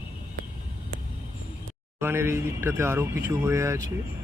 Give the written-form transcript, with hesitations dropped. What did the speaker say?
বাগানের এই দিকটাতে আরও কিছু হয়ে আছে।